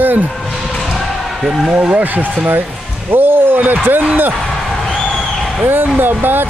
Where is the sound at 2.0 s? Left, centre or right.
Right.